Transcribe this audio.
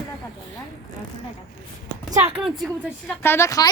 술래가 되는 그런 술래잡기입니다. 자, 그럼 지금부터 시작. 자, 나.